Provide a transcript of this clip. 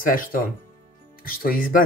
Sve što izbaci.